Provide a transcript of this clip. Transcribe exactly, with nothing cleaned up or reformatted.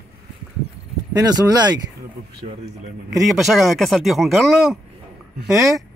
Denos un like. No lo puedo llevar, dice la hermana. ¿Querés ir para allá a casa del tío Juan Carlos? ¿Eh?